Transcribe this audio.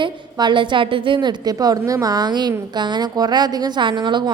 വെള്ളച്ചാട്ടത്തിൽ നിർത്തിയപ്പോൾ അവിടുന്ന് മാങ്ങയും അങ്ങനെ കുറേ അധികം സാധനങ്ങളൊക്കെ.